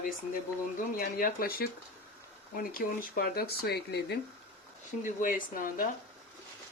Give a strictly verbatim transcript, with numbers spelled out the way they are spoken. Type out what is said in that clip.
İlavesinde bulundum. Yani yaklaşık on iki on üç bardak su ekledim. Şimdi bu esnada